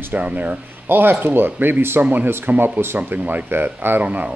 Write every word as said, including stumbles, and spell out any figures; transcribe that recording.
Down there. I'll have to look. Maybe someone has come up with something like that. I don't know.